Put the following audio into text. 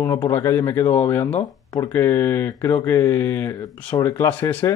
Uno por la calle me quedo babeando, porque creo que sobre clase S.